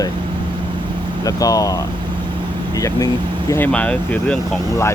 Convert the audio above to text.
แล้วก็ อีกอย่างหนึ่งที่ให้มาก็คือเรื่องของลาย